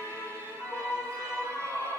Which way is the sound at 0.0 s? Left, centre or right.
Left.